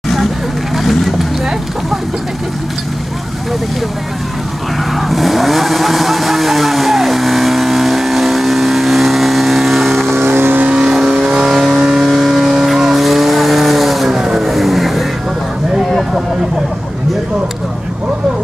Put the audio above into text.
Ne, v pohodě. Nejde to, nejde. Je to, ono to.